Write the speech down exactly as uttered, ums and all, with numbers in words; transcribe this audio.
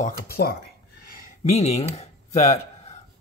Apply, meaning that